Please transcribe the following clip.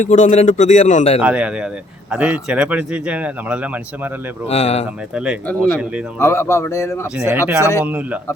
കൂടെ ഒന്ന് രണ്ട് പ്രതികരണം ഉണ്ടായിരുന്നു. അതെ അതെ അതെ, അത് ചില പഠിച്ചു നമ്മളെല്ലാം മനുഷ്യന്മാരല്ലേ ബ്രോ, ചില സമയത്തല്ലേ ഇമോഷണലി നമ്മൾ. അപ്പൊ അവിടെ പക്ഷെ നേരിട്ട് കാണുമ്പോ ഒന്നുമില്ല.